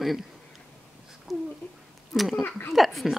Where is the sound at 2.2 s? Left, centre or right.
Centre.